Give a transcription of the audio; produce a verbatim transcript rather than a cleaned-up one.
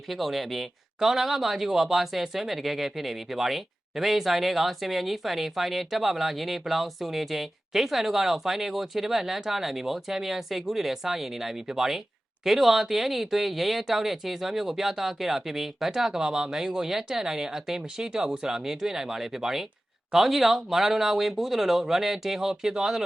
ဖြစ်ကုန်တဲ့အပြင် ကောင်တာကမာကြီးကိုပါပါဆယ်ဆွဲမဲ့တကယ်ကဲဖြစ်နေပြီဖြစ်ပါတယ်။လက်ဖက်ရည်ဆိုင်ထဲကစင်မြန်ကြီးဖန်တွေဖိုင်နယ်တက်ပါမလားရင်းနေပလောင်စူနေခြင်းဂိတ်ဖန်တို့ကတော့ဖိုင်နယ်ကိုခြေတစ်ပတ်လှမ်းထားနိုင်ပြီမို့ချန်ပီယံစိတ်ကူးတွေလည်းစရင်နေနိုင်ပြီဖြစ်ပါတယ်။ဂိတ်တို့ဟာတရဲနီသွေးရဲရဲတောက်တဲ့ခြေစွမ်းမျိုးကိုပြသခဲ့တာဖြစ်ပြီးဘတ်တာကဘာမှာမန်ယူကိုရပ်တန့်နိုင်တဲ့အသင်းမရှိတော့ဘူးဆိုတာမြင်တွေ့နိုင်ပါလေဖြစ်ပါတယ်။ခေါင်းကြီးတောင်မာရာဒိုနာဝင်ပူးသလိုလိုရိုနယ်ဒင်ဟိုဖြစ်သွားသလို။